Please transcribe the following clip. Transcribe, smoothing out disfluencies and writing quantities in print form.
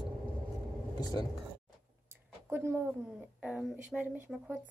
Bis dann. Guten Morgen. Ich melde mich mal kurz.